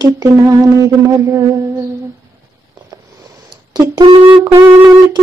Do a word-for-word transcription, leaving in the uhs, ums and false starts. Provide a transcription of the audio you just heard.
कितना निर्मल, कितना कोमल।